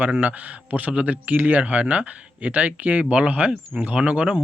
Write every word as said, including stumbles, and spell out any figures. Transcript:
পারেন না, প্রস্রাব যাদের ক্লিয়ার হয় না, এটাকে বলা হয় ঘন ঘন।